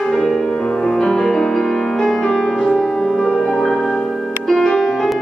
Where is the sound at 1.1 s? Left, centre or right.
Centre.